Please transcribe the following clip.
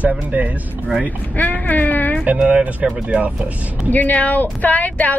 7 days, right? Mm-hmm. And then I discovered The Office. You're now 5,000